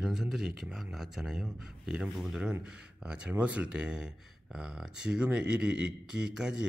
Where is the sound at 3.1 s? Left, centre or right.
Right.